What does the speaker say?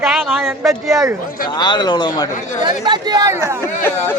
நான் 87. காதுல விழ மாட்டேங்குது. 87.